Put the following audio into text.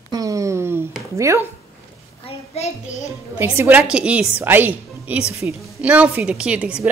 Viu? Tem que segurar aqui. Isso, aí. Isso, filho. Não, filho, aqui, tem que segurar.